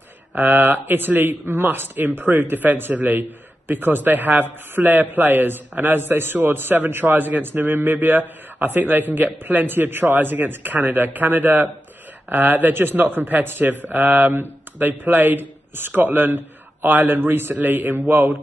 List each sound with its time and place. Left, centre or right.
0.3 s a man's voice: right